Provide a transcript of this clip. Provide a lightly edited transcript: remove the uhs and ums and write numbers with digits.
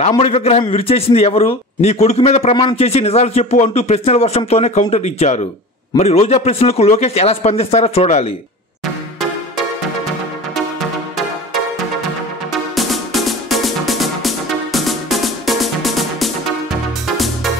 రాముడి విగ్రహం విరిచేసింది ఎవరు? నీ కొడుకు మీద ప్రమాణం చేసి నిజాలు చెప్పు అంటూ ప్రశ్నల వర్షంతోనే కౌంటర్ ఇచ్చారు. మరి రోజా ప్రశ్నలకు లోకేష్ ఎలా స్పందిస్తారో చూడాలి.